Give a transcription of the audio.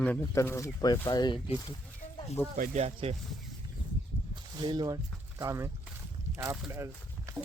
નતર ઉપર પાઈ દીધું. બપ્પા જ્યાં છે લીલવણ કામે. આપણે.